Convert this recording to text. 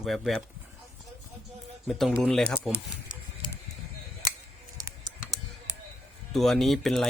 แวบๆ ไม่ต้องลุ้นเลยครับผม ตัวนี้เป็นไร